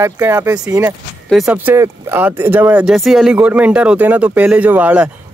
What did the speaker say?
Type का यहाँ पे सीन है। तो ये सबसे जब जैसे ही अली गोट में इंटर होते हैं ना, तो पहले जो वाड़ा है।